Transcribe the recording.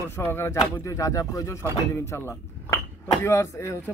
সহকারে যাবতীয় যা যা প্রয়োজন সব দিয়ে দেবেন ইনশাল্লাহ। তো ভিউয়ার্স, এই হচ্ছে।